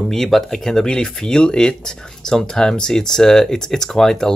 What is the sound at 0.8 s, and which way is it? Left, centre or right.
Speech, left.